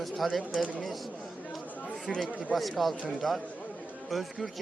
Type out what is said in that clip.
Taleplerimiz sürekli baskı altında. Özgürce.